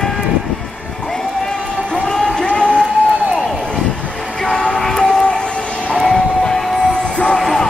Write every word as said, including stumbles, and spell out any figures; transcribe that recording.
届け。ガンバ大阪。